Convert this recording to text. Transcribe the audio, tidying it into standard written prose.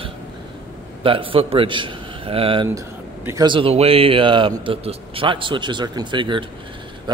That footbridge, and because of the way the track switches are configured,